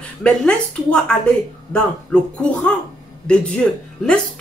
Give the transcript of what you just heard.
Mais laisse-toi aller dans le courant de Dieu. Laisse-toi.